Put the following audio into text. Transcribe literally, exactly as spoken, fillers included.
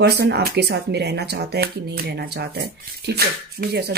Person आपके साथ में रहना चाहता है कि नहीं रहना चाहता है, ठीक है। मुझे ऐसा।